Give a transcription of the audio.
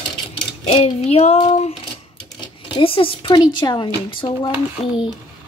If y'all, this is pretty challenging, so let me